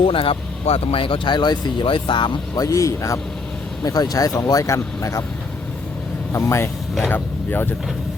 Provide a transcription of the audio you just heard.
นะครับ ว่าทำไมเขาใช้104 103 120นะครับ ไม่ค่อยใช้ 200 กันนะครับ ทำไมนะครับ เดี๋ยวจะ